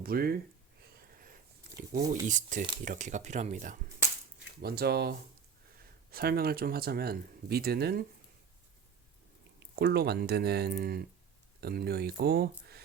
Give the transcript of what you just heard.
물, 그리고 이스트 이렇게가 필요합니다. 먼저 설명을 좀 하자면 미드는 꿀로 만드는 음료이고,